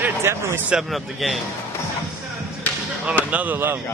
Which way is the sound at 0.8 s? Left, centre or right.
Centre.